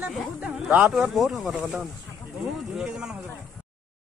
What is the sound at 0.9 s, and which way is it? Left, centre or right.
Speech, centre.